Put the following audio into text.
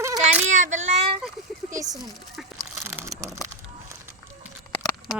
కానీ ఆ పిల్ల తీసుకుంది. అనకూడదు.